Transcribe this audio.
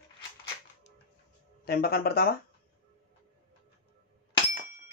Tembakan pertama.